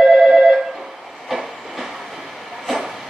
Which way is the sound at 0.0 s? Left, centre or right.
Centre.